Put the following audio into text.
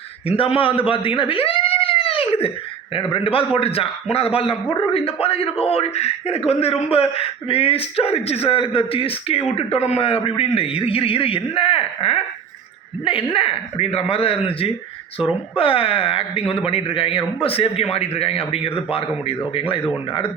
இந்த அம்மா வந்து பார்த்தீங்கன்னா வெளி வெளி வெளி வெளி வெளிங்குது. ரெண்டு ரெண்டு பால் போட்டுருச்சான். மூணாவது பால் நான் போட்டிருக்கேன். இந்த பால் இருக்கும் எனக்கு வந்து ரொம்ப வேஸ்ட்டாக இருந்துச்சு சார், இந்த டிஎஸ்கே விட்டுட்டோம் நம்ம அப்படி இப்படின்னு. இரு இரு இரு, என்ன ஆ? என்ன என்ன அப்படின்ற மாதிரி தான் இருந்துச்சு. ஸோ ரொம்ப ஆக்டிங் வந்து பண்ணிட்டு இருக்காங்க, ரொம்ப சேஃப் கேம் ஆடிட்டு இருக்காங்க அப்படிங்கிறது பார்க்க முடியுது. ஓகேங்களா? இது ஒன்று. அடுத்து.